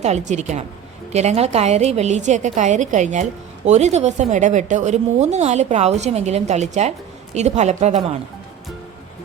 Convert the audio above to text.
തളിച്ചിരിക്കണം. കീടങ്ങൾ കയറി വെള്ളീച്ചയൊക്കെ കയറി കഴിഞ്ഞാൽ ഒരു ദിവസം ഇടവിട്ട് ഒരു 3-4 പ്രാവശ്യമെങ്കിലും തളിച്ചാൽ ഇത് ഫലപ്രദമാണ്.